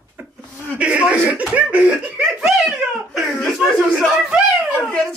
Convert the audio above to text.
You failure! You supposed to yourself. I'm getting.